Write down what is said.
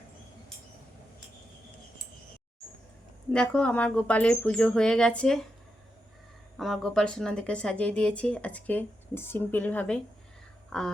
দেখো আমার গোপালের পুজো হয়ে গেছে। আমার গোপাল সোনাদেরকে সাজিয়ে দিয়েছি আজকে সিম্পলভাবে।